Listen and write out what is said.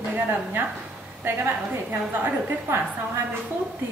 Megaderm nhé. Đây các bạn có thể theo dõi được kết quả sau 20 phút. Thì.